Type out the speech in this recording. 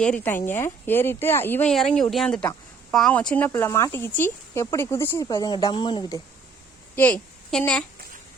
ஏறிட்டாங்க. ஏறிட்டு இவன் இறங்கி ஒடியாந்துட்டான். பாவம் சின்ன பிள்ளை மாட்டிக்கிச்சு. எப்படி குதிச்சு பாருங்க டம்முன்னுக்கிட்டு. ஏய் என்ன?